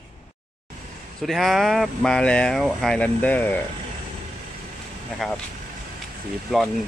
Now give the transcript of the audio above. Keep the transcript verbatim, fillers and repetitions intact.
สวัสดีครับ มาแล้ว Highlander นะครับ สีบลอนด์